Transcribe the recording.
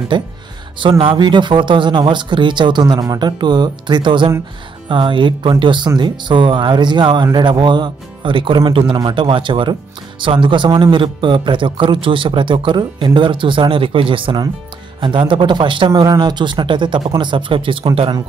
అంటే సో నా వీడియో 4000 అవర్స్కి రీచ్ అవుతుంది అనమాట. 3820 వస్తుంది. సో యావరేజ్గా 100 అబోవ్ రిక్వైర్మెంట్ ఉందన్నమాట watch hour. So అందుకోసమని మీరు ప్రతి ఒక్కరు చూసే ప్రతి ఒక్కరు ఎండ్ వరకు చూసారని రిక్వెస్ట్ చేస్తున్నాను. అండ్ దాంతోపాటు ఫస్ట్ టైం ఎవరైనా చూసినట్టయితే తప్పకుండా సబ్స్క్రైబ్ చేసుకుంటారని.